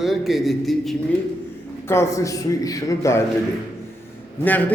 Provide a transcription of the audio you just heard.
Qeyd etdiyim kimi qazı, suyu, işığı daimidir. Nəqdi.